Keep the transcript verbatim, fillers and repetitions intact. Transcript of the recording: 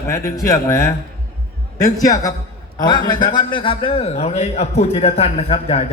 แหมดึงเชือกแหม ดึงเชือกครับ เอา วางไว้สักวันเด้อครับเด้อ เอางี้เอาพูดทีละท่านนะครับอย่า